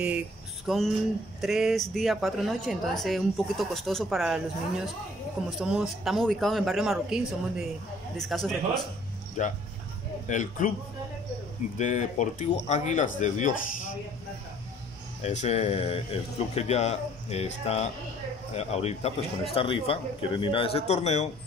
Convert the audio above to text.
Son 3 días, 4 noches, entonces un poquito costoso para los niños. Como estamos ubicados en el barrio Marroquín, somos de escasos recursos. Ya, el Club Deportivo Águilas de Dios es el club que ya está ahorita pues con esta rifa, quieren ir a ese torneo.